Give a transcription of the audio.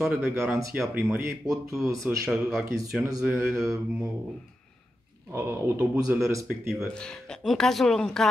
De garanție a primăriei pot să-și achiziționeze autobuzele respective. În cazul în care